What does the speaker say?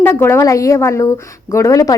గొడవలు అయ్యే వాళ్ళు గొడవలు.